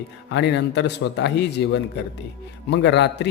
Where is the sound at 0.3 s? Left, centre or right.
Left.